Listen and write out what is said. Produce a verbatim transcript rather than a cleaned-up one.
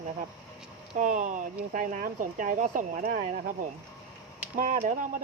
นะครับ ก็ยิงทรายน้ำสนใจก็ส่งมาได้นะครับผม มาเดี๋ยวเรามา